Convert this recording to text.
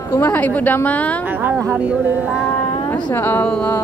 Kumaha Ibu damang? Alhamdulillah. Masya Allah.